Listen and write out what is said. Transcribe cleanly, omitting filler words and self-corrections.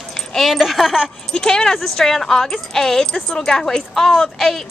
And he came in as a stray on August 8th. This little guy weighs all of 8